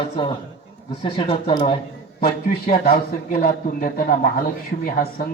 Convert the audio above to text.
दुसरं षटक चालू आहे. 25 या धावसंख्येला तून देताना महालक्ष्मी हा संघ.